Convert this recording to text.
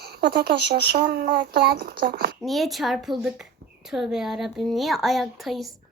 Evet arkadaşlar, şu anda geldik ya. Niye çarpıldık? Tövbe yarabbim, niye ayaktayız?